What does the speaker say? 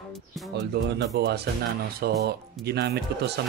Although nabawasan na, no? So ginamit ko to sa